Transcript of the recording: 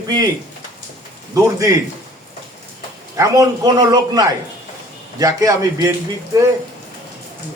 BNP দুর্দিন, এমন কোন লোক নাই যাকে আমি বিএনপিতে।